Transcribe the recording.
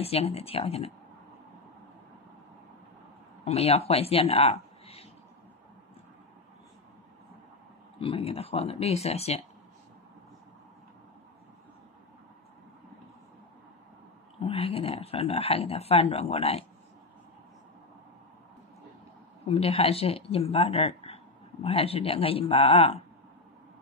线给它挑起来。我们要换线了啊！我们给它换个绿色线，我还给它翻转，还给它翻转过来。我们这还是引八针儿，我们还是两个引八啊。